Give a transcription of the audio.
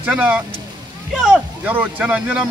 Tiɲɛna yaro, tiɲɛna ɲɛna.